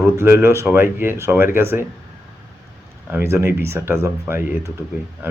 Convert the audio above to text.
অনুরোধ রইল সবাইকে, সবার কাছে, আমি যেন এই বিচারটা যেন পাই, এতটুকুই।